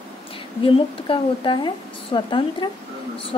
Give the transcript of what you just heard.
विमुक्त का होता है स्वतंत्र।